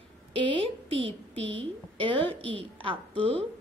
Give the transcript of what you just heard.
A-P-P-L-E, apple.